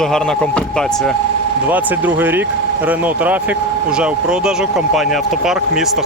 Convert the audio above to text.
Гарна комплектація. 22 рік, Renault Trafic, уже у продажу, компанія «Автопарк», місто.